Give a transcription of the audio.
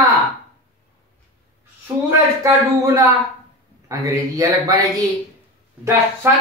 सूरज का डूबना, अंग्रेजी अलग बनेगी। The sun.